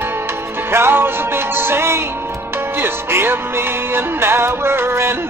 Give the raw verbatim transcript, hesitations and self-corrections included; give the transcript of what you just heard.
To cause a big scene, just give me an hour and